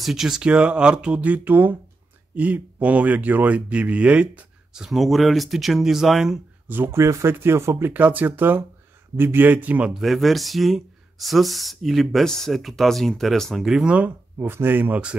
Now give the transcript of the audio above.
Класическия R2-D2 и по-новия герой BB-8 с много реалистичен дизайн, звукови ефекти в апликацията. BB-8 има две версии, с или без ето тази интересна гривна. В нея има